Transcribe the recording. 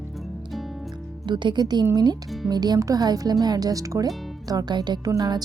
2 থেকে 3 minute medium to high ফ্লেমে adjust করে তরকারিটা একটু নাড়া।